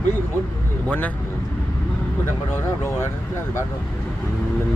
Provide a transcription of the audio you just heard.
มีหมุน บนนะ คุณดังมาโดนครับโลนะ50 บาทโล มัน